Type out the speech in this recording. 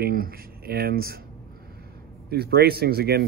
Ends. These bracings, again,